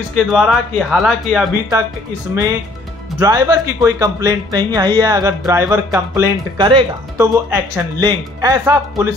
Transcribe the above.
के द्वारा कि हालांकि अभी तक इसमें ड्राइवर की कोई कंप्लेंट नहीं आई है, अगर ड्राइवर कंप्लेंट करेगा तो वो एक्शन लेंगे, ऐसा पुलिस।